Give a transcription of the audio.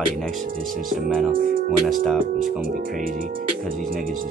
Next to this instrumental. When I stop, it's gonna be crazy, cause these niggas is